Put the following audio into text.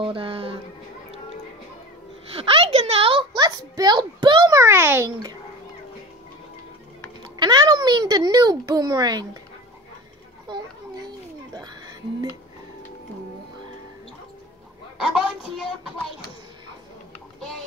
I know. Let's build boomerang. And I don't mean the new boomerang. I don't mean the new. I'm going to your place.